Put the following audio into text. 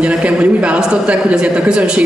Nekem, hogy úgy választották, hogy azért a közönség.